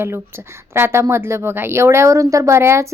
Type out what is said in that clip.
लूपचं. तर आता मधलं बघा, एवढ्यावरून तर बऱ्याच.